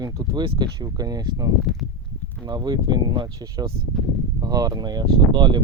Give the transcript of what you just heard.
Він тут вискочив, звісно. На вид він наче зараз гарний, а що далі?